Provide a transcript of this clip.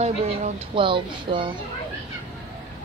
Library around 12, so.